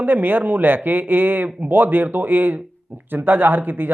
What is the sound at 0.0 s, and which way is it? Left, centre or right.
Speech, right.